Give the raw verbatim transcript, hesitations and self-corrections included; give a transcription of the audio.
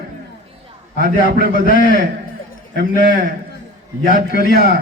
આજે આપણે બધાએ એમને યાદ કર્યા.